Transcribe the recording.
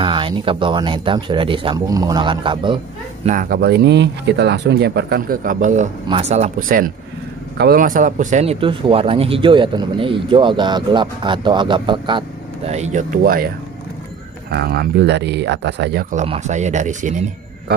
Nah, ini kabel warna hitam sudah disambung menggunakan kabel. Nah, kabel ini kita langsung jumperkan ke kabel massa lampu sen. Kabel massa lampu sen itu warnanya hijau ya teman-teman ya, hijau agak gelap atau agak pekat, nah, hijau tua ya. Nah, ngambil dari atas saja kalau mas saya dari sini nih.